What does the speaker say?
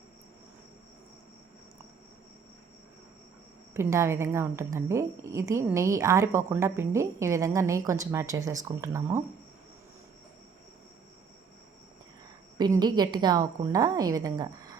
పిండి ఆ విధంగా ఉంటుందండి. ఇది నెయ్యి ఆరిపోకుండా పిండి ఈ విధంగా నెయ్యి కొంచెం యాడ్ చేసేసుకుంటున్నాము. పిండి గట్టిగా అవ్వకుండా ఈ విధంగా.